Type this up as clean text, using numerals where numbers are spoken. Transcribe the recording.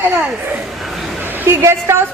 की guest house.